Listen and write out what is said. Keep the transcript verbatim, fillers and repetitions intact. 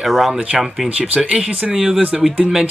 Around the championship. So if you've seen any others that we didn't mention